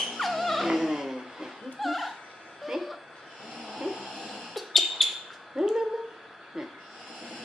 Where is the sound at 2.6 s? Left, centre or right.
Centre.